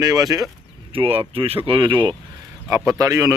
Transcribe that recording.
એવા છે. જો આપ જોઈ શકો છો, જુઓ આ પતાળીઓ.